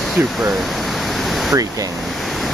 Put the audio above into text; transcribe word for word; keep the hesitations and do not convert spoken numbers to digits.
Super freaking.